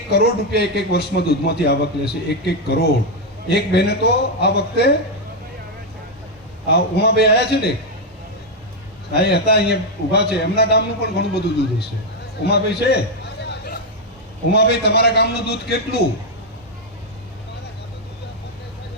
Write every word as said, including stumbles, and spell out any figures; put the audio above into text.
કરોડ રૂપિયા એક એક વર્ષમાં દૂધમાંથી આવક લેશે, એક એક કરોડ. એક બેને તો આ વખતે, આ ઉમાભાઈ આવ્યા છે ને, હા, એ હતા, અહીંયા ઊભા છે, એમના ગામનું પણ ઘણું બધું દૂધ હશે. ઉમાભાઈ છે? ઉમાભાઈ, તમારા ગામનું દૂધ કેટલું?